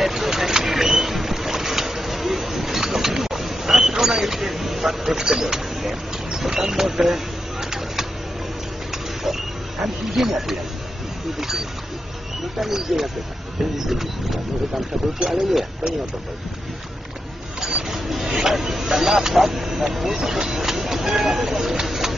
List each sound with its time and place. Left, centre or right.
0.0 s boat: centre
3.9 s a sound: centre
7.7 s vehicle: centre
10.1 s speech: centre
13.8 s printer: centre
15.1 s speech: centre
17.6 s a sound: right
17.9 s vehicle: centre